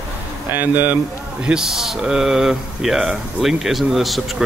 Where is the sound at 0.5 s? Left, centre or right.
Right.